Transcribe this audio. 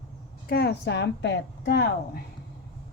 9389